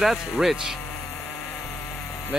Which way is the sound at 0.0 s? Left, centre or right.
Centre.